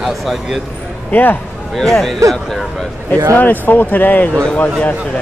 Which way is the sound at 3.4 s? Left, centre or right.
Left.